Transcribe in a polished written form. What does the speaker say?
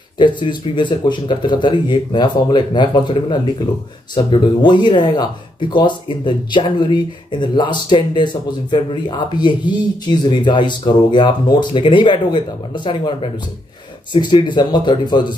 Test series previous year question करते करते अरे ये एक नया फॉर्मूला, एक नया कॉन्सेप्ट मिला, लिख लो, सब्जेक्ट वही रहेगा। Because in the January, in the last 10 days, suppose in February, आप यही चीज रिवाइज करोगे, आप नोट्स लेके नहीं बैठोगे तब। Understanding what I am trying to say? 16 December, 31।